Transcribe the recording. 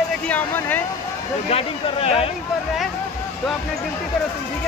देखिए अमन है जो गार्डिंग कर रहा है, तो अपना ड्यूटी करो तुम, ठीक है।